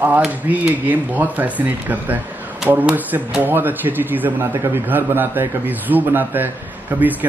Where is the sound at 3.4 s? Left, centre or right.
Right.